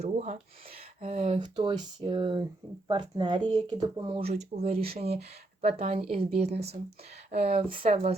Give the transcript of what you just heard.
Друга, хтось, партнерів, які допоможуть у вирішенні питань із бізнесом. Все у вас.